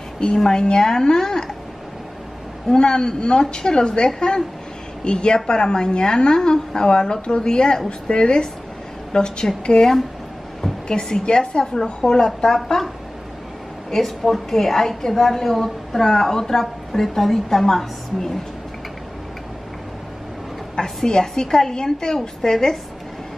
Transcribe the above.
Y mañana, una noche los dejan y ya para mañana o al otro día ustedes los chequean, que si ya se aflojó la tapa es porque hay que darle otra apretadita más. Miren, así, así caliente ustedes.